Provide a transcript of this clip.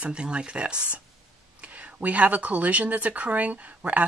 Something like this. We have a collision that's occurring. We're